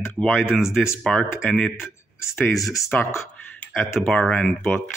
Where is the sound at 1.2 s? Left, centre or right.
Left.